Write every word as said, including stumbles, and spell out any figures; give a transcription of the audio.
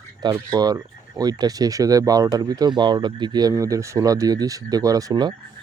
তারপর ওইটা শেষ হয়ে যায় বারোটার ভিতর। বারোটার দিকে আমি ওদের ছোলা দিয়ে দিই, সিদ্ধ করা ছোলা।